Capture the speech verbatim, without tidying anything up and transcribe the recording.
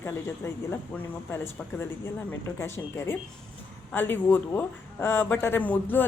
College ಹತ್ರ ಇದೆಯಲ್ಲ, Purnima palace ಪಕ್ಕದಲ್ಲಿ ಇದೆಯಲ್ಲ metro cash and carry, ಅಲ್ಲಿಗೆ ಹೋದ್ವು. ಬಟ್ ಆದರೆ ಮೊದಲು.